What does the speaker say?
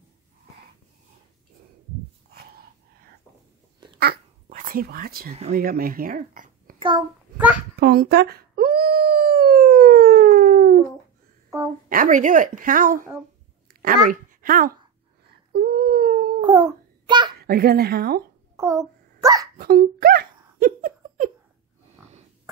What's he watching? Oh, you got my hair? Conka. Conka. Ooh. Abri, do it. How? Abri, how? Ooh. Conka. Are you gonna howl? Conka. Conka.